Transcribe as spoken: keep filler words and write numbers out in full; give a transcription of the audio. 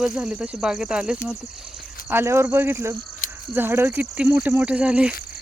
दिवस झाले तसे बागेत आलेच नव्हते. आल्यावर बघितलं, झाडं किती मोठे मोठे झाले.